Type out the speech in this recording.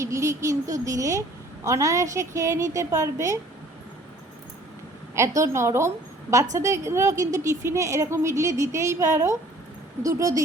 ইডলি কিন্তু দিলে অনায়াসে খেয়ে নিতে পারবে, এত নরম। বাচ্চাদেরও কিন্তু টিফিনে এরকম ইডলি দিতেই পারো। দুটো।